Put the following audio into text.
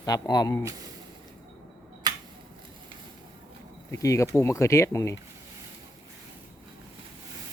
ตับอ่อม ตะกี้ก็ปลูกมะเขือเทศหม่องนี้